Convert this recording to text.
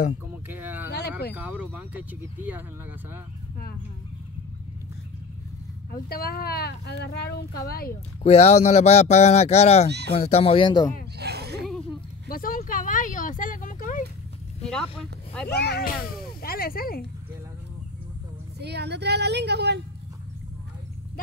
Como que agarrar pues. Cabros, van que chiquitillas en la gasada. Ajá. Ahorita vas a agarrar un caballo. Cuidado, no les vaya a pagar la cara cuando estamos viendo. Vos sos un caballo, hacele como caballo. Mira pues, ahí va maneando. Dale, hacele. Sí, anda a traer la linga, Juan.